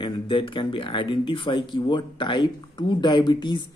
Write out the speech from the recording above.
And that can be identify कि वह type 2 diabetes.